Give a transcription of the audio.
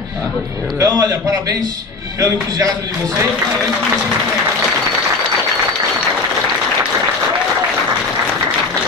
Tá? Então, olha, parabéns pelo entusiasmo de vocês, parabéns por vocês.